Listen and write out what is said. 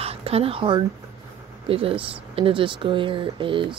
Kind of hard because end of the school year is.